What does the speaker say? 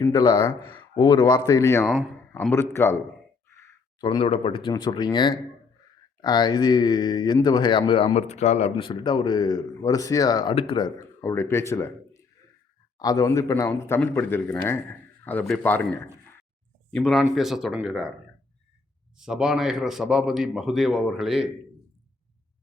கிண்டலாக ஒவ்வொரு வார்த்தையிலையும் அமிர்த்கால் திறந்து விடப்பட்டுச்சுன்னு சொல்கிறீங்க, இது எந்த வகை அமிர்த்கால் அப்படின்னு சொல்லிட்டு அவர் வரிசையாக அடுக்கிறார் அவருடைய பேச்சில். அதை வந்து இப்போ நான் வந்து தமிழ் படித்திருக்கிறேன், அதை அப்படியே பாருங்கள். இம்ரான் பேச தொடங்குகிறார். சபாநாயகர் சபாபதி மகுதேவ் அவர்களே.